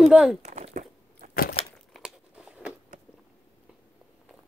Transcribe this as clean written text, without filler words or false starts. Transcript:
Done.